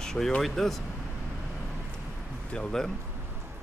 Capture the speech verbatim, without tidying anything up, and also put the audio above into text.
Show you how it does. Till then.